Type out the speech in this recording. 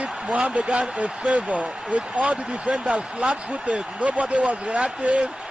Mohun Bagan a favor with all the defenders flat-footed. Nobody was reacting.